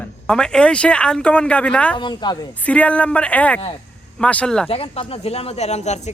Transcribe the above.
আমার এই সে আনকমন গাবি না? কমন কাবে। Serial number 1। মাশাল্লাহ। দেখেন পাবনা জেলার মধ্যে এরম জার্সি।